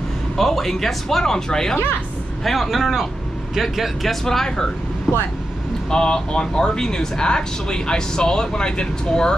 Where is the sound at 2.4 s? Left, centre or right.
Centre.